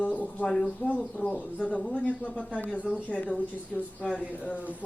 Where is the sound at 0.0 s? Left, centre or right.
Left.